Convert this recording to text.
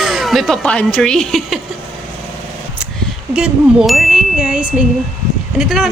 May pa-pantry. Good morning, guys. Andito na kami.